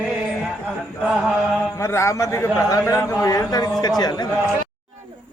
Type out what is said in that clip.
మరి రా, మరి నీకు ప్రసాదం పెట్టడానికి నువ్వు ఏం తీసుకొచ్చేయాలి.